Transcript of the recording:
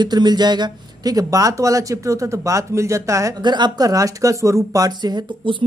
चित्र मिल जाएगा, ठीक है। बात वाला चैप्टर होता है तो बात मिल जाता है। अगर आपका राष्ट्र का स्वरूप पार्ट से है तो उसमें।